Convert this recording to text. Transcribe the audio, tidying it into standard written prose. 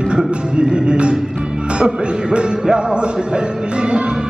睏去，飞飞表示天地。